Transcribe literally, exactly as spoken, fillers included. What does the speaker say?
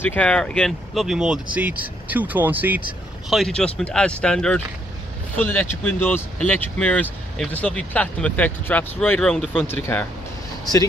The car, again, lovely moulded seats, two-tone seats, height adjustment as standard, full electric windows, electric mirrors, and you have this lovely platinum effect that wraps right around the front of the car. Sitting.